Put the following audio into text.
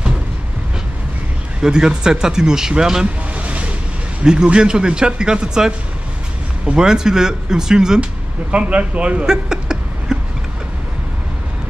Ja, die ganze Zeit Tati nur schwärmen. Wir ignorieren schon den Chat die ganze Zeit, obwohl ganz viele im Stream sind. Wir kommen gleich zu euch.